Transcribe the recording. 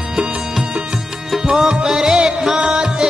ठोकरे खाते।